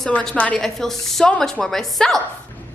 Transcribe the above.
So much, Maddie. I feel so much more myself.